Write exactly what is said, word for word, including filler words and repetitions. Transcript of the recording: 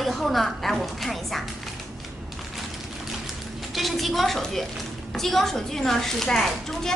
以后呢，来我们看一下，这是激光手锯，激光手锯呢是在中间。